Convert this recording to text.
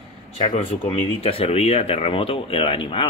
Ya con su comidita servida, Terremoto, el animal.